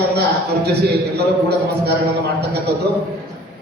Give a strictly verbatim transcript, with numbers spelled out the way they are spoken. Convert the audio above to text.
ಅರ್ಜಿಸಿ ಎಲ್ಲರೂ ಕೂಡ ನಮಸ್ಕಾರಗಳನ್ನು ಮಾಡ್ತಕ್ಕಂಥದ್ದು.